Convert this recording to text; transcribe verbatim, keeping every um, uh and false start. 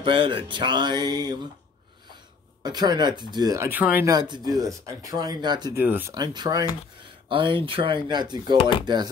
At a time. I try not to do this. I try not to do this. I'm trying not to do this. I'm trying. I'm trying not to go like this.